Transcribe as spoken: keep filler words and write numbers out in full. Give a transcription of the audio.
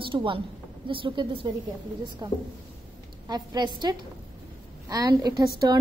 To one. Just look at this very carefully. Just come. I've pressed it and it has turned.